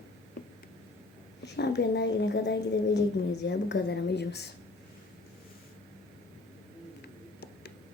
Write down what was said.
Şampiyonlar Ligi'ne kadar gidebilecek miyiz ya? Bu kadar amacımız.